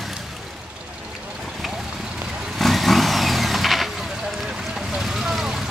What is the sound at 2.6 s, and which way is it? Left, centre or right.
Vehicle, centre.